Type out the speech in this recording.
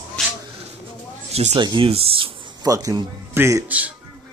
Just like you fucking bitch.